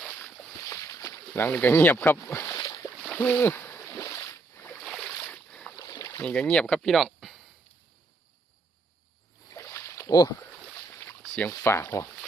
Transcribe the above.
หลังนี้ก็เงียบครับ นี่ก็เงียบครับพี่น้อง โอ้ เสียงฝ่าหัว